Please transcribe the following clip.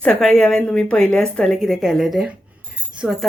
सकाळी हांवें तुमी पयलें आसतलें कितें केलें तें. सो आतां.